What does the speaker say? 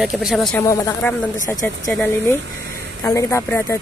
Lagi bersama saya Muhammad Akram, tentu saja di channel ini. Kali ini kita berada